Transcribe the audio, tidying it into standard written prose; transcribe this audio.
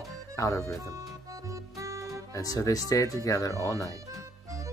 Out of rhythm. And so they stayed together all night.